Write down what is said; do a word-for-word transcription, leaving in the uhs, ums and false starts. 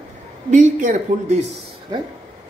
Be careful this, right?